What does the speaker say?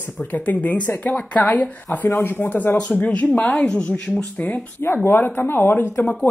Porque a tendência é que ela caia, afinal de contas ela subiu demais nos últimos tempos e agora está na hora de ter uma